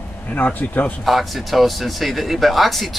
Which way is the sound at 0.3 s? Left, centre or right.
Left.